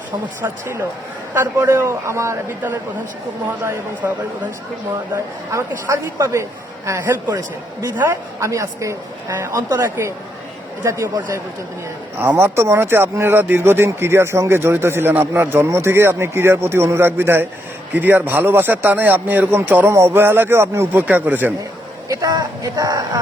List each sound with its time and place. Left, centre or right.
1.3 s speech: right
4.0 s speech: right
8.4 s speech: right
12.2 s a man's voice: right
22.1 s speech: right